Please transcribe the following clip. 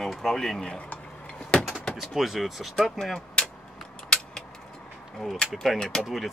Управление используются штатные. Вот, питание подводится.